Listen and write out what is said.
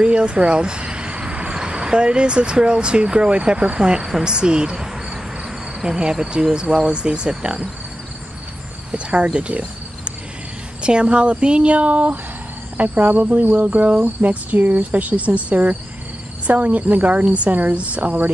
Real thrilled. But it is a thrill to grow a pepper plant from seed and have it do as well as these have done. It's hard to do. Tam Jalapeno, I probably will grow next year, especially since they're selling it in the garden centers already.